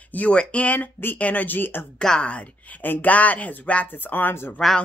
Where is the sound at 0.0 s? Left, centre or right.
Left.